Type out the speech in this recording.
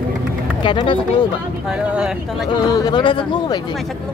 แกต้องได้สักรูปอ่ะ เออต้อง เออแกต้องได้สักรูปอะจริง ไม่ชัก